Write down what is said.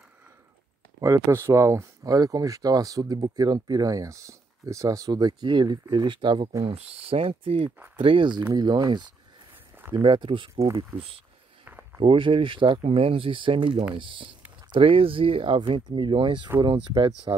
Olha, pessoal, olha como está o açude de Boqueirão de Piranhas. Esse açude aqui, ele estava com 113 milhões de metros cúbicos. Hoje ele está com menos de 100 milhões. 13 a 20 milhões foram desperdiçados.